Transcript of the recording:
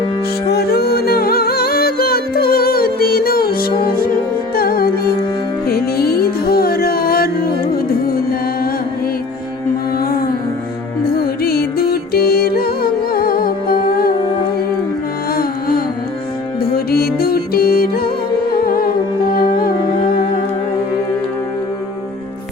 শরণাগত দীন সন্তানে ফেলি ধরার ধুলায় মা, ধরি দুটি রাঙা পায় মা, ধরি দুটি রাঙা পায়।